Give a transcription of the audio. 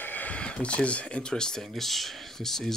Which is interesting. This is